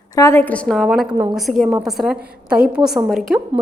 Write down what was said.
ராதே கிருஷ்ணா. வணக்கம். நான் உங்கள் சுகியம்மா பேசுகிறேன். தைப்பூசம் வரைக்கும்.